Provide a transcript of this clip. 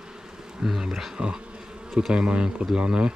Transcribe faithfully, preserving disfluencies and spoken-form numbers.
Dobra, o, tutaj mają podlane.